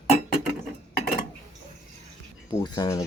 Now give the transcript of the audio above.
Pusa na.